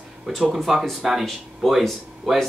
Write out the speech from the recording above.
We're talking fucking Spanish. Boys, where's